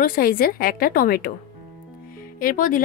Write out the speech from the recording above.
সাইজের একটা টমেটো। এরপর দিলাম।